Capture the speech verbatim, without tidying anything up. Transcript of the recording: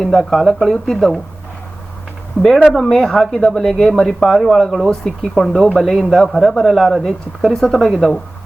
ಕಾಲ ಕಳೆಯುತ್ತಿದ್ದವು. ಬೇಡನೊಮ್ಮೆ ಹಾಕಿದ ಬಲೆಗೆ ಮರಿಪಾರಿವಾಳಗಳು ಸಿಕ್ಕಿಕೊಂಡು ಬಲೆಯಿಂದ ಹೊರಬರಲಾರದೆ ಚಿತ್ಕರಿಸತೊಡಗಿದವು.